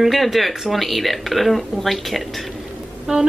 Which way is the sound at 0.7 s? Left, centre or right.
Centre.